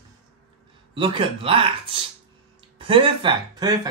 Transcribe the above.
Look at that. Perfect, perfect.